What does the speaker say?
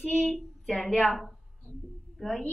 7减6得1。